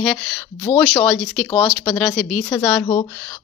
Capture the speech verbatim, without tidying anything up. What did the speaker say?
है वो शॉल जिसकी कॉस्ट पंद्रह से बीस हज़ार हो।